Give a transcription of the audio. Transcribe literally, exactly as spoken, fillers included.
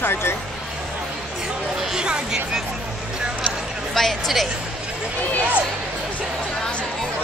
Charger. Buy it today.